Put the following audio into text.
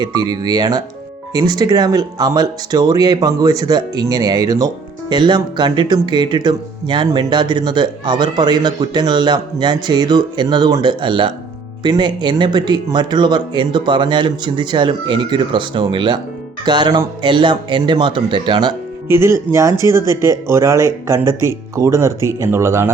എത്തിയിരിക്കുകയാണ്. ഇൻസ്റ്റഗ്രാമിൽ അമൽ സ്റ്റോറിയായി പങ്കുവച്ചത് ഇങ്ങനെയായിരുന്നു: എല്ലാം കണ്ടിട്ടും കേട്ടിട്ടും ഞാൻ മിണ്ടാതിരുന്നത് അവർ പറയുന്ന കുറ്റങ്ങളെല്ലാം ഞാൻ ചെയ്തു എന്നതുകൊണ്ട് അല്ല. പിന്നെ എന്നെപ്പറ്റി മറ്റുള്ളവർ എന്തു പറഞ്ഞാലും ചിന്തിച്ചാലും എനിക്കൊരു പ്രശ്നവുമില്ല. കാരണം എല്ലാം എന്റെ മാത്രം തെറ്റാണ്. ഇതിൽ ഞാൻ ചെയ്ത തെറ്റ് ഒരാളെ കണ്ടെത്തി കൂടെ നിർത്തി എന്നുള്ളതാണ്.